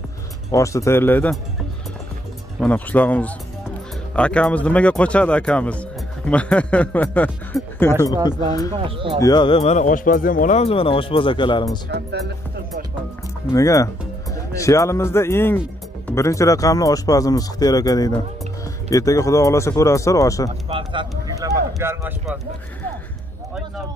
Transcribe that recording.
Oshni tayyorlaydi. Mana qishlog'imiz. Akamiz nimaga qochadi akamiz? Oshpazlarni oshpaz. Yo'q, mana oshpazni ham olamiz, mana oshpaz akalarimiz. Nega? Shiyalimizda eng birinchi raqamli oshpazimiz Ixtiyor aka deydi. Ertaga xudo xolasa ko'rasizlar oshi. Oshpaz.